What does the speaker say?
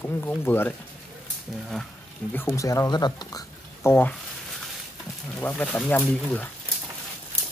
Cũng vừa đấy. Cái khung xe nó rất là to, các bác mét 85 đi cũng vừa.